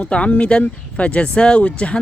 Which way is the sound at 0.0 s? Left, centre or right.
Left.